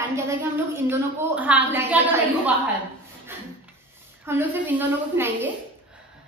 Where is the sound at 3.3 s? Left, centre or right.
Centre.